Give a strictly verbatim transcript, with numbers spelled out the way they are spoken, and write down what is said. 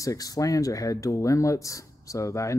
Six flange. It had dual inlets, so that